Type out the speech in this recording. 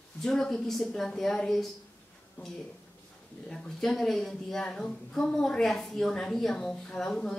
Yo lo que quise plantear es la cuestión de la identidad, ¿no? ¿Cómo reaccionaríamos cada uno de